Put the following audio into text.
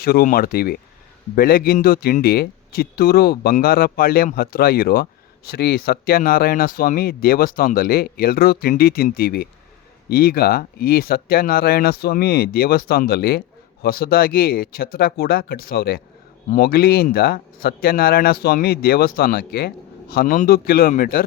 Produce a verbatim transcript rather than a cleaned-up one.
ಶುರು ಮಾಡ್ತೀವಿ. ಬೆಳಗಿಂದು ತಿಂಡಿ ಚಿತ್ತೂರು ಬಂಗಾರಪಾಳ್ಯಂ ಹತ್ರ ಇರೋ ಶ್ರೀ ಸತ್ಯನಾರಾಯಣ ಸ್ವಾಮಿ ದೇವಸ್ಥಾನದಲ್ಲಿ ಎಲ್ಲರೂ ತಿಂಡಿ ತಿಂತೀವಿ. ಈಗ ಈ ಸತ್ಯನಾರಾಯಣ ಸ್ವಾಮಿ ದೇವಸ್ಥಾನದಲ್ಲಿ ಹೊಸದಾಗಿ ಛತ್ರ ಕೂಡ ಕಟ್ಸವ್ರೆ. ಮೊಗಲಿಯಿಂದ ಸತ್ಯನಾರಾಯಣ ಸ್ವಾಮಿ ದೇವಸ್ಥಾನಕ್ಕೆ ಹನ್ನೊಂದು ಕಿಲೋಮೀಟರ್.